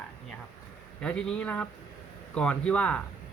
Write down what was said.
เนี่ยครับแล้วทีนี้นะครับ ก่อนที่ว่า